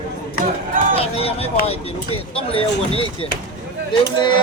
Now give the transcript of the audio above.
แค่นี้ยังไม่พออีกสิลูกพี่ต้องเร็วกว่านี้อีกสิ เร็ว